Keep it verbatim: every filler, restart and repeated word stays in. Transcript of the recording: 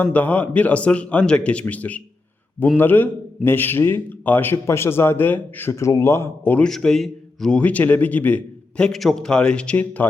Daha bir asır ancak geçmiştir. Bunları Neşri, Aşıkpaşazade, Şükrullah, Oruç Bey, Ruhi Çelebi gibi pek çok tarihçi.